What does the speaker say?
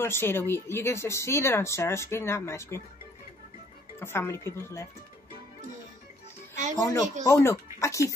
See it, you can see it on Sarah's screen, not my screen. Of how many people's left. Yeah. Oh no! Oh no! I keep.